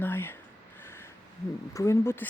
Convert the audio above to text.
Повинен бути.